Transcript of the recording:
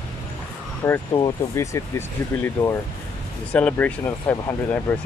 First to visit this Jubilee door, the celebration of the 500th anniversary.